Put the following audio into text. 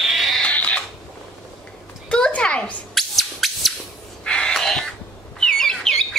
Two times.